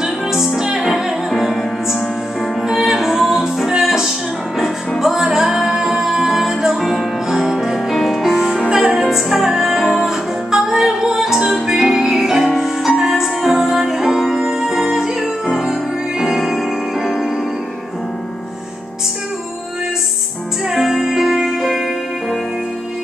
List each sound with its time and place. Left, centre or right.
0.0 s music: centre
8.6 s music: right
9.0 s music: centre
20.6 s music: centre